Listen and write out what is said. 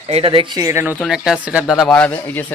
এটা দেখছি, এটা নতুন একটা সেটআপ দাদা বাড়াবে। এই যে।